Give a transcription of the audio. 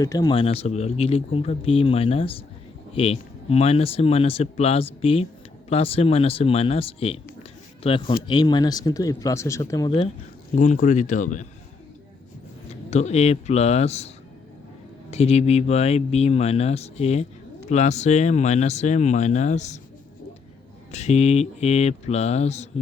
এটা মাইনাস হবে। আর কি লিখবো আমরা? বি মাইনাস এ, মাইনাসে মাইনাসে প্লাস বি, প্লাসে মাইনাসে মাইনাস এ। তো এখন এই মাইনাস কিন্তু এই প্লাসের সাথে আমাদের গুণ করে দিতে হবে। তো a plus three b by b minus a, প্লাসে মাইনাসে minus three A plus.